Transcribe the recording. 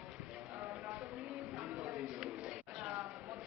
Not only.